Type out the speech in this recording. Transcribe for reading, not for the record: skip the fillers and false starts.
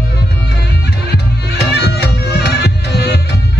(no speech)